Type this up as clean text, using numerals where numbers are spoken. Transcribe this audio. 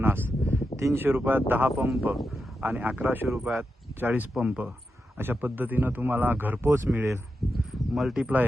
300 रुपयात 10 पंप आणि 1100 रुपयात 40 पंप अशा पद्धतीनं तुम्हाला घरपोच मिळेल. मल्टिप्लाय.